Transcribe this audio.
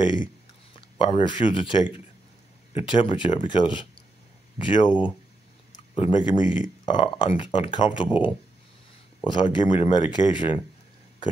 I refused to take the temperature because Jill was making me uncomfortable with her giving me the medication, because